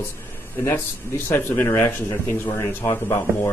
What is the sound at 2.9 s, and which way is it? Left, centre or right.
Speech, left.